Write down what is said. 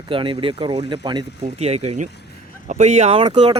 ഇവിടെയൊക്കെ റോഡിന്റെ പണി പൂർത്തിയായി കഴിഞ്ഞു. അപ്പോൾ ഈ ആവണക്ക് തോട്ടം.